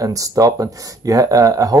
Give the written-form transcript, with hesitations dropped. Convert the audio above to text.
and stop. And I hope.